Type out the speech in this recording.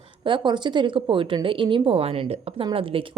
അത് കുറച്ച് തൊലിയൊക്കെ പോയിട്ടുണ്ട്, ഇനിയും പോകാനുണ്ട്. അപ്പോൾ നമ്മളതിലേക്ക്